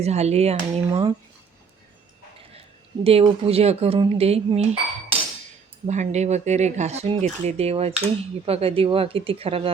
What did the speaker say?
झाली आणि मग देवपूजा करून मी भांडे वगैरे घासून घेतले देवाचे. हे बघा, दिवा किती खराब.